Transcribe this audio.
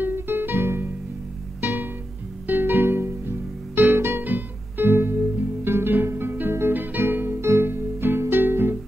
(no speech)